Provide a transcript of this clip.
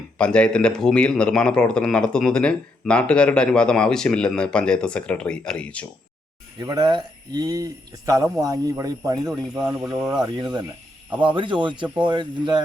പഞ്ചായത്തിന്റെ ഭൂമിയിൽ നിർമ്മാണ പ്രവർത്തനം നടത്തുന്നതിന് നാട്ടുകാരുടെ അനുവാദം ആവശ്യമില്ലെന്ന് പഞ്ചായത്ത് സെക്രട്ടറി അറിയിച്ചു. ഇവിടെ ഈ സ്ഥലം വാങ്ങി ഇവിടെ ഈ പണി തുടങ്ങിയപ്പോഴാണ് ഇവിടെ അറിയുന്നത് തന്നെ. അപ്പോൾ അവർ ചോദിച്ചപ്പോൾ ഇതിന്റെ